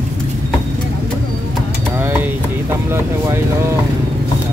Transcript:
Rồi chị Tâm lên theo quay luôn.